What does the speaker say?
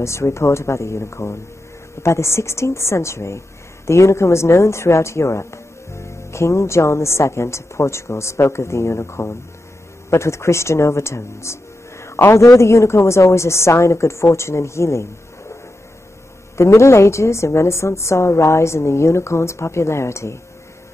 To report about the unicorn, but by the 16th century, the unicorn was known throughout Europe. King John II of Portugal spoke of the unicorn, but with Christian overtones, although the unicorn was always a sign of good fortune and healing. The Middle Ages and Renaissance saw a rise in the unicorn's popularity.